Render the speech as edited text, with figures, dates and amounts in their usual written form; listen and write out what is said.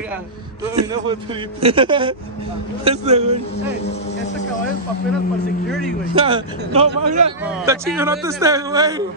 Todo mi fue Este güey. Hey, este caballo es apenas para el security, güey. No, mames, está chingonote este güey.